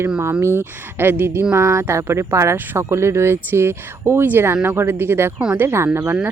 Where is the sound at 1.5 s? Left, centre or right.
Right.